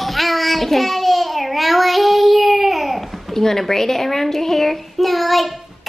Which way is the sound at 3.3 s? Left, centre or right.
Centre.